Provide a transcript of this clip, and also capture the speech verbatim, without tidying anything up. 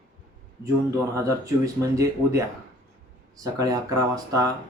जून दोन हजार चोवीस म्हणजे उद्या सकाळी अकरा वाजता.